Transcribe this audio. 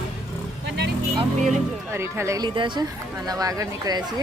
અરીઠા લઈ લીધા છે અને હવે આગળ નીકળ્યા છીએ.